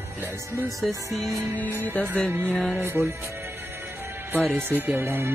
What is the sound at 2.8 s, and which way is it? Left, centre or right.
Music, right.